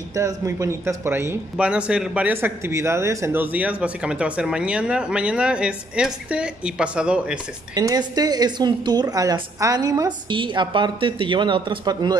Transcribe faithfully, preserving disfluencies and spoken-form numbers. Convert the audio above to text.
Muy bonitas por ahí. Van a hacer varias actividades en dos días. Básicamente va a ser mañana. Mañana es este y pasado es este. En este es un tour a las ánimas y aparte te llevan a otras partes. No,